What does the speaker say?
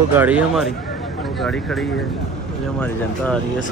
वो गाड़ी है हमारी, वो गाड़ी खड़ी है, ये हमारी जनता आ रही है।